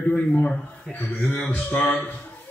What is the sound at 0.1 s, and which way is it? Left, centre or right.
A man's voice, centre.